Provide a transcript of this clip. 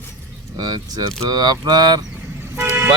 আচ্ছা, তো আপনার।